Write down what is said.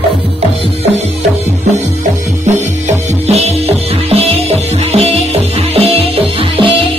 (no speech)